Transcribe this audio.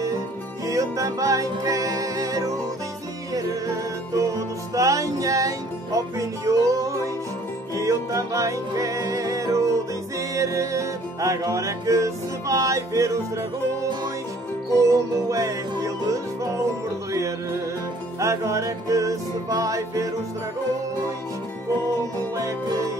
E eu também quero dizer, todos têm opiniões. E eu também quero dizer, agora que se vai ver os dragões, como é que eles vão morder? Agora que se vai ver os dragões, como é que